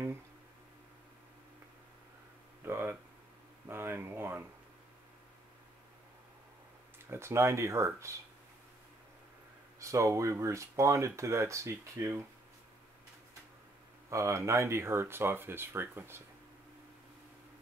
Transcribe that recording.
9.91. That's 90 hertz. So we responded to that CQ 90 hertz off his frequency.